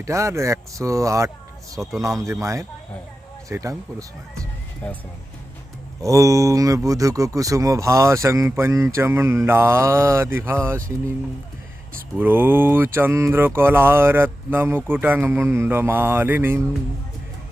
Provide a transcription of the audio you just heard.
এটা আর 108 শতনাম যে মায়ের, হ্যাঁ, সেটা আমি করে শোনাচ্ছি। হ্যাঁ, শোনান। ওং বুধুক কুসুম ভাসং পঞ্চমুণ্ডাদিভাসিনীं স্ফুরৌ চন্দ্রকলারত্নমুকুটং মুণ্ডমালিনীं।